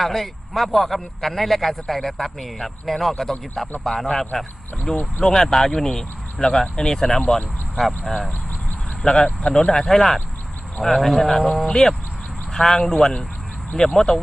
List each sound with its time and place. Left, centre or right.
0.0 s a man's voice: centre; by 7.2 s left
7.8 s speech: centre
9.2 s speech: left
9.8 s a man's voice: centre
11.7 s speech: left